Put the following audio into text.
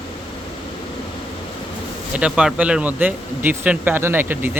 এটা পার্পেলের মধ্যে different pattern একটা ডিজাইন।